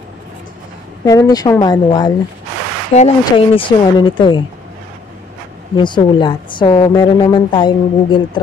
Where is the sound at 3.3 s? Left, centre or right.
Centre.